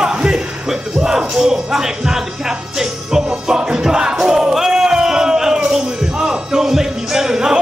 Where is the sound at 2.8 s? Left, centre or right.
Centre.